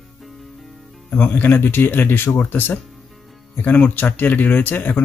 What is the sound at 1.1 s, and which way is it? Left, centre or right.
Speech, left.